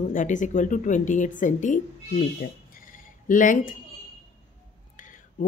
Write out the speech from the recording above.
That is equal to 28 centimeter. Length.